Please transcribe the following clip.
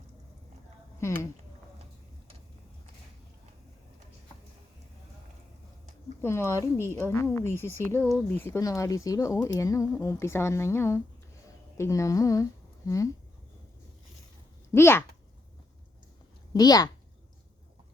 Kunwari, di, ano, busy sila, oh. Busy kunwari sila, oh. Ayan, oh. Umpisahan na niya, oh. Tignan mo, oh. Dia! Dia!